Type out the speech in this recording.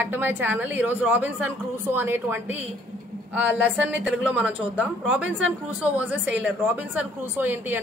Back to my channel. ఈరోజు Robinson Crusoe అనేటువంటి లెసన్ని తెలుగులో మనం చూద్దాం. Robinson Crusoe was a sailor. Robinson Crusoe ఏంటి?